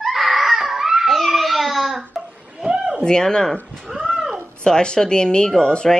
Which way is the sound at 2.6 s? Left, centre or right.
Right.